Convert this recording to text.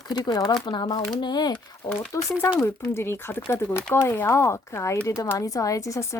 그리고 여러분 아마 오늘 또 신상 물품들이 가득가득 올 거예요. 그 아이들도 많이 좋아해 주셨으면.